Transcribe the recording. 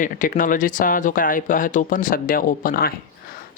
टेक्नॉलॉजीचा जो काय IPO आहे तो पण सध्या ओपन आहे.